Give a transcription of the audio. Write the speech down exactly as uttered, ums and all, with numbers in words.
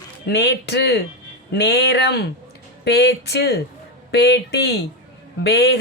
நேற்று, நேரம், பேச்சு, பேட்டி, பேகம்.